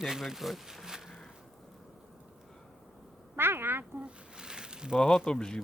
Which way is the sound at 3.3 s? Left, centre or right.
Right.